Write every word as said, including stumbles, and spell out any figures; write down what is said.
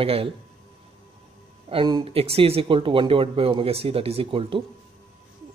L, and X C is equal to one divided by omega C, that is equal to.